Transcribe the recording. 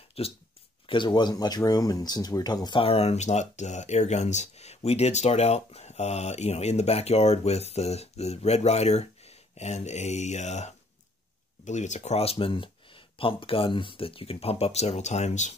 Just because there wasn't much room, and since we were talking firearms, not air guns, we did start out, in the backyard with the Red Ryder and a, I believe it's a Crosman pump gun that you can pump up several times.